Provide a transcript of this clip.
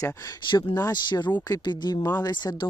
Щоб наші руки підіймалися до